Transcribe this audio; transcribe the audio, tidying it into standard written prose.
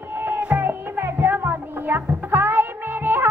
दही मैं जमा दिया, हाय मेरे।